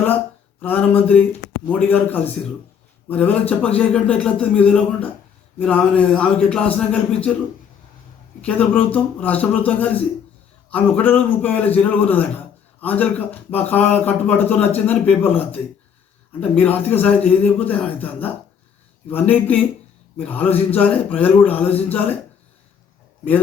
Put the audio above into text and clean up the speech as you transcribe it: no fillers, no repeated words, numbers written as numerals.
ప్రధానమంత్రి మోడీ గారు కలిసిర్రు. మరి ఎవరికి చెప్పక చేయకుండా ఎట్లా వస్తుంది? మీరు తెలియకుండా మీరు ఆమెకి ఎట్లా ఆశ్రయం కల్పించారు? కేంద్ర ప్రభుత్వం, రాష్ట్ర ప్రభుత్వం కలిసి ఆమె ఒకటే రోజు 30,000 చీరలు కొన్నదట. ఆంచల్ కట్టుబాటుతో నచ్చిందని పేపర్లు వస్తాయి. అంటే మీరు ఆర్థిక సాయం చేయకపోతే అవుతుందా? ఇవన్నిటిని మీరు ఆలోచించాలి, ప్రజలు కూడా ఆలోచించాలి.